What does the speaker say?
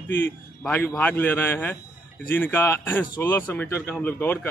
भाग ले रहे हैं, जिनका 1600 मीटर का हम लोग दौड़।